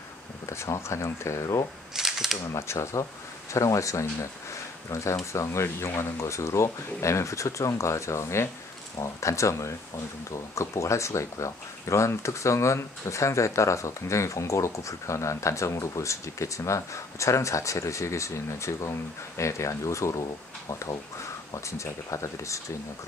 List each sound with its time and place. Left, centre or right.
0.5 s speech: left
2.0 s camera: centre
2.7 s speech: left
21.5 s speech: left